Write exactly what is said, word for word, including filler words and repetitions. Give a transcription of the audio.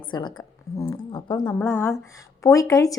സ്നാക്സുകളൊക്കെ. അപ്പം നമ്മൾ ആ പോയി കഴിച്ചു.